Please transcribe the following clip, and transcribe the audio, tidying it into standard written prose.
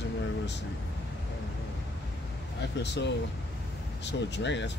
I'm gonna go to sleep. I feel so drained. That's